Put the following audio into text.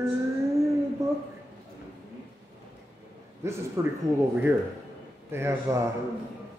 Book. This is pretty cool over here. They have.